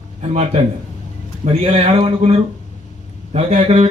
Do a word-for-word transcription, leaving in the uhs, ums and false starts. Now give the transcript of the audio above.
అని మాట్లాడినారు. మరి ఇలా ఏడ వండుకున్నారు? తలకాయ ఎక్కడ?